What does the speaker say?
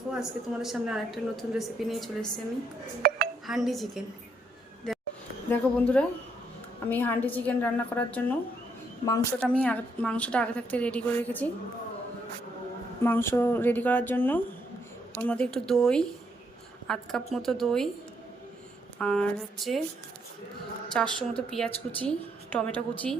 আজকে তোমাদের সামনে আরেকটা নতুন রেসিপি নিয়ে চলে এসেছি আমি, হান্ডি চিকেন। দেখো বন্ধুরা, আমি হান্ডি চিকেন রান্না করার জন্য মাংসটা আগে থাকতে রেডি করে রেখেছি। মাংস রেডি করার জন্য ওর মধ্যে একটু দই, আধ কাপ মতো দই, আর হচ্ছে 400 মতো পেঁয়াজ কুচি, টমেটো কুচি।